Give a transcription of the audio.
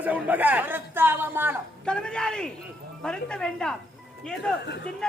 உன் மகன். வருத்த அவமானம். தளபதியாரி, வருத்த வேண்டாம். ஏதோ சின்ன.